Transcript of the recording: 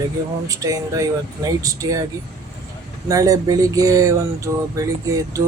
Home ಸ್ಟೇಯಿಂದ ಇವತ್ತು night stay ಆಗಿ ನಾಳೆ ಬೆಳಿಗ್ಗೆ ಎದ್ದು.